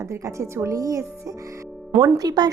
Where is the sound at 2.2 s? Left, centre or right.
Right.